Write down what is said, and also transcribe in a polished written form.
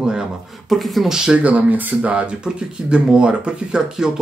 Problema? Por que que não chega na minha cidade? Por que que demora? Por que que aqui eu tô